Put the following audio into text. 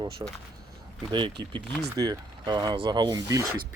Що деякі під'їзди, загалом більшість.